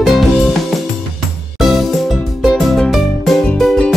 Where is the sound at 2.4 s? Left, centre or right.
Centre.